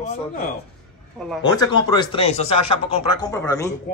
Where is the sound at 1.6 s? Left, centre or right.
Centre.